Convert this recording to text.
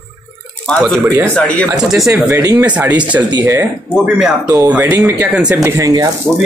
बहुत ही बढ़िया साड़ी है। अच्छा, जैसे वेडिंग में साड़ीज चलती है वो भी मैं आपको, तो वेडिंग में क्या कंसेप्ट दिखाएंगे आप? वो भी।